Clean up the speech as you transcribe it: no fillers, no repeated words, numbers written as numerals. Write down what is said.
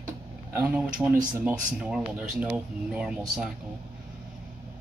I don't know which one is the most normal. There's no normal cycle.